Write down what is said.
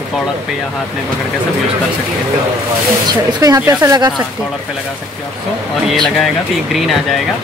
Collar पे या हाथ में पकड़ के सब यूज कर सकते हो। अच्छा, इसको यहाँ पे ऐसा लगा सकते हो? कॉलर पे लगा सकते हो आपको। और ये लगाएगा तो ये ग्रीन आ जाएगा।